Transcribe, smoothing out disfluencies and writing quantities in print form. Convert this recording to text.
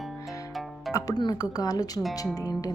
అప్పుడు నాకు ఒక ఆలోచన వచ్చింది. ఏంటి?